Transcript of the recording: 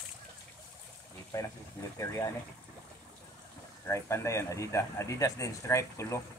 Di pa na si Eleuteria ni. Stripe panda yan, Adidas. Adidas din stripe tulo.